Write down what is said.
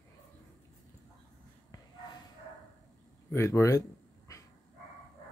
Wait for it.